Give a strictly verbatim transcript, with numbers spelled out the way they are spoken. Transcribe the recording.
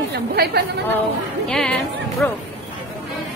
Buhay pa naman. Oh, yes, bro.